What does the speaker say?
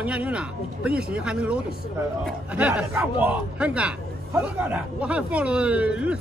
年龄了，本身还能劳动。你还能干活？还干。还能干呢？我还放了20。